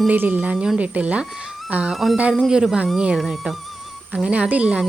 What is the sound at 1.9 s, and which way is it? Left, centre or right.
Speech, centre.